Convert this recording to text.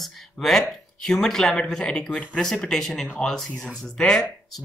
where humid climate with adequate precipitation in all seasons is there. So